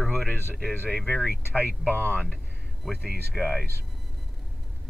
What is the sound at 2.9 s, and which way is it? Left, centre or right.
Speech, centre.